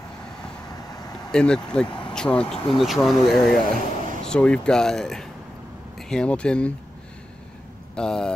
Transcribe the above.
In the Toronto area. So we've got Hamilton,